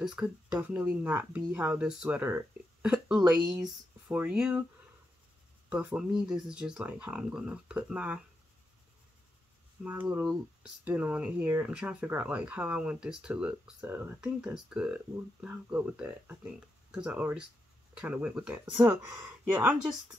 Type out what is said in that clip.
This could definitely not be how this sweater lays for you, but for me, this is just like how I'm gonna put my little spin on it here. I'm trying to figure out like how I want this to look. So I think that's good. I'll go with that, I think, because I already kind of went with that. So yeah, I'm just